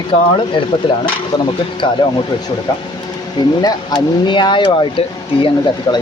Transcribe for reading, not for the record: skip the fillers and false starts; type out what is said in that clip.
ക്കാളും എളുപ്പത്തിലാണ്. അപ്പോൾ നമുക്ക് കലം അങ്ങോട്ട് വെച്ച് കൊടുക്കാം. പിന്നെ അന്യായമായിട്ട് തീ അങ്ങ് കത്തിക്കളയും.